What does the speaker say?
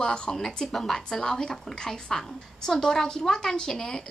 ของนักจิตบำบัดจะเล่าให้กับคนไข้ฟัง ส่วนตัวเราคิดว่าการเขียนใน